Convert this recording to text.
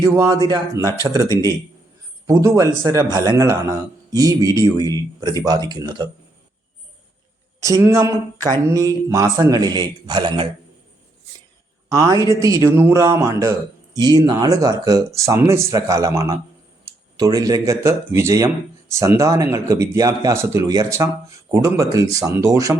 തിരുവാതിര നക്ഷത്രത്തിന്റെ പുതുവത്സര ഫലങ്ങളാണ് ഈ വീഡിയോയിൽ പ്രതിപാദിക്കുന്നത്. ചിങ്ങം കന്നി മാസങ്ങളിലെ ഫലങ്ങൾ. 1200-ാം ആണ്ട് ഈ നാളുകാർക്ക് സമ്മിശ്ര കാലമാണ്. തൊഴിൽ രംഗത്ത് വിജയം, സന്താനങ്ങൾക്ക് വിദ്യാഭ്യാസത്തിൽ ഉയർച്ച, കുടുംബത്തിൽ സന്തോഷം.